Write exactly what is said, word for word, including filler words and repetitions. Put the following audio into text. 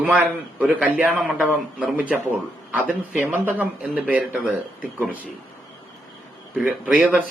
സുകുമാരൻ ഒരു കല്യാണ മണ്ഡപം നിർമ്മിച്ചപ്പോൾ അതിന് സ്യമന്തകം എന്ന് പേരിട്ടത് തിക്കുറിശ്ശി. പ്രിയദർശൻ.